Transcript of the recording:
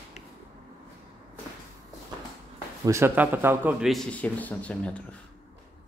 Высота потолков 270 сантиметров.